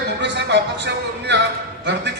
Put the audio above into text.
भुमरे साहेब अपक्ष गर्दी.